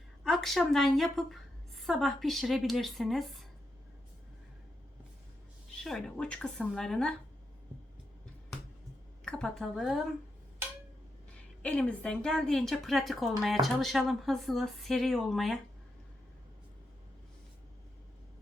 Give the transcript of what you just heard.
Akşamdan yapıp sabah pişirebilirsiniz. Şöyle uç kısımlarını kapatalım. Elimizden geldiğince pratik olmaya çalışalım. Hızlı, seri olmaya.